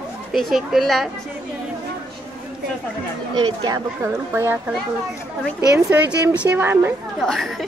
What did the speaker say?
Teşekkürler. Evet, gel bakalım. Bayağı kalabalık. Benim söyleyeceğim bir şey var mı? Yok.